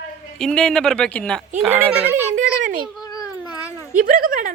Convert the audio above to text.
ಹಿಂದೆಯಿಂದ ಬರ್ಬೇಕಿನ್ನ. ಹಿಂದ್ಗಡೆ ಬನ್ನಿ, ಹಿಂದ್ಗಡೆ ಬನ್ನಿ. ಇಬ್ರಿಗೂ ಬೇಡ.